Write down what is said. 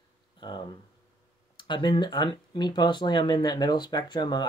Me personally, I'm in that middle spectrum.